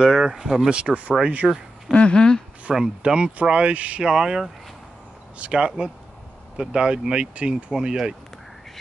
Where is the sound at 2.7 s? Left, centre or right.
Centre.